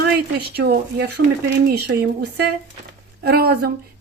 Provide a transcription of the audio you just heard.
Знаєте, що якщо ми перемішуємо усе разом,